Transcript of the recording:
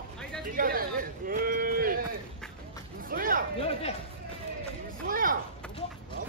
嘘やん。嘘やん。